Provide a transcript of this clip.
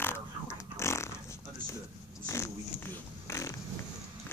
Else who can do it. Understood. We'll see what we can do.